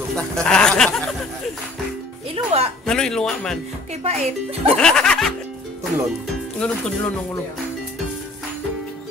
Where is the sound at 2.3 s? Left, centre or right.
Right.